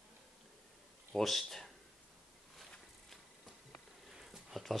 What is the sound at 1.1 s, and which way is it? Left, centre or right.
Speech, centre.